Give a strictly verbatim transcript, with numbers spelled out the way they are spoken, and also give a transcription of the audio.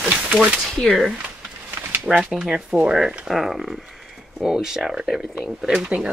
The four-tier rack in here for um when we showered everything, but everything else.